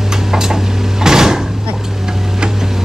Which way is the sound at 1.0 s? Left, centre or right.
Centre.